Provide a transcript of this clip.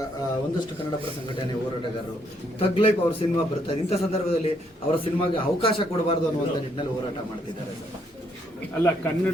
ಒಂದಷ್ಟು ಕನ್ನಡ ಪರ ಸಂಘಟನೆ ಹೋರಾಟಗಾರರು ಥಗ್ ಲೈಫ್ ಅವ್ರ ಸಿನಿಮಾ ಬರ್ತಾ ಇದೆ, ಇಂಥ ಸಂದರ್ಭದಲ್ಲಿ ಅವರ ಸಿನಿಮಾಗೆ ಅವಕಾಶ ಕೊಡಬಾರ್ದು ಅನ್ನುವಂಥ ನಿಟ್ಟಿನಲ್ಲಿ ಹೋರಾಟ ಮಾಡ್ತಿದ್ದಾರೆ ಸರ್. ಅಲ್ಲ, ಕನ್ನಡ.